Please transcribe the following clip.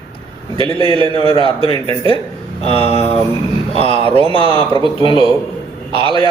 గలిలయులు అనే వారి అర్థం ఏంటంటే రోమా ప్రభుత్వంలో ఆలయ.